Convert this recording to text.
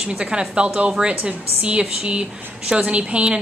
Which means I kind of felt over it to see if she shows any pain.